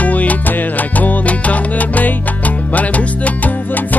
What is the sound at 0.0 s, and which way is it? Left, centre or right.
Music, left.